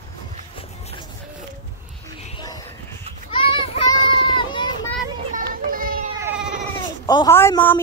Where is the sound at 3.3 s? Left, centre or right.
Left.